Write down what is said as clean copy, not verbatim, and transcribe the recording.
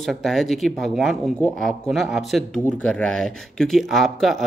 सकता है जी कि भगवान उनको आपको ना आपसे दूर कर रहा है, क्योंकि आपका।